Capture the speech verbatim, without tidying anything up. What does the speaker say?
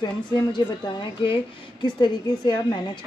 Friends ने मुझे बताया कि किस तरीके से आप मैनेज।